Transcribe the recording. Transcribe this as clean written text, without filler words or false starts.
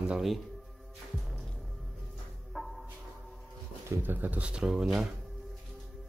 Dali. Tu je takáto strojovňa.